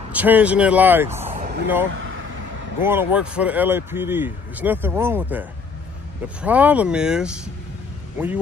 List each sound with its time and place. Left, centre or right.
0.1 s speech: centre
1.3 s a sound: right
2.8 s speech: centre